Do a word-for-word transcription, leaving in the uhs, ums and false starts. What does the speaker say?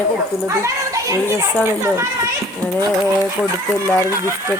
കൊടുക്കുന്നത് ഒരു രസമാണല്ലോ. അങ്ങനെ കൊടുത്ത് എല്ലാവർക്കും ഗിഫ്റ്റ്.